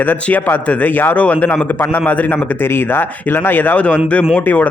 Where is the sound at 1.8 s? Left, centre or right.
Left.